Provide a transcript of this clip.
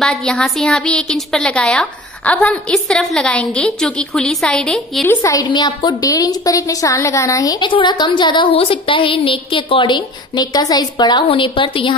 बाद यहाँ से यहाँ भी 1 इंच पर लगाया। अब हम इस तरफ लगाएंगे जो कि खुली साइड है। ये साइड में आपको 1.5 इंच पर एक निशान लगाना है। ये थोड़ा कम ज्यादा हो सकता है नेक के अकॉर्डिंग, नेक का साइज बड़ा होने पर। तो यहाँ।